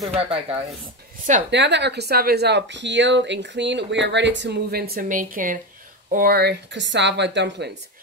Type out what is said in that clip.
Be right back, guys. So now that our cassava is all peeled and clean, we are ready to move into making our cassava dumplings.